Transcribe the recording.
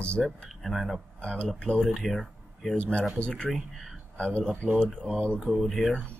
Zip, and I will upload it here. Here is my repository. I will upload all code here.